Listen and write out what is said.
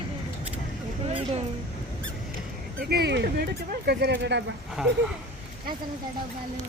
हे काय कचऱ्याचा डबा. हा. कचऱ्याचा डबा.